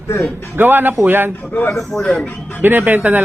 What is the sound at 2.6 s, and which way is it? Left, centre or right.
Speech, right.